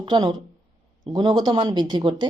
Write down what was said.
শুক্রাণুর গুণগত মান বৃদ্ধি করতে।